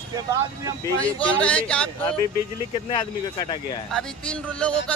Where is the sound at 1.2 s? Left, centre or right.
Centre.